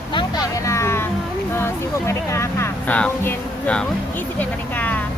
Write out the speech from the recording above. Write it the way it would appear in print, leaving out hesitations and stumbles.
ตั้งแต่เวลา16นาฬิกาค่ะ ครับ 4โมงเย็นถึง 21นาฬิกา